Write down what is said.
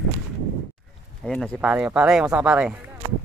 Ayun na si pare. Pare, kumusta ka pare?